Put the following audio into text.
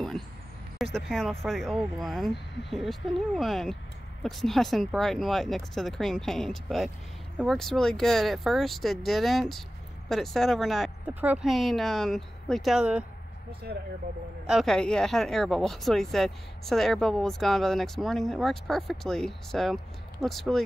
One. Here's the panel for the old one. Here's the new one. Looks nice and bright and white next to the cream paint, but it works really good. At first it didn't, but it sat overnight. The propane leaked out of the... Must have had an air bubble in there. Okay, yeah, it had an air bubble, that's what he said. So the air bubble was gone by the next morning. It works perfectly. So it looks really